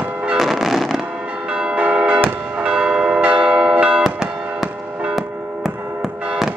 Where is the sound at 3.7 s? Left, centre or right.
Right.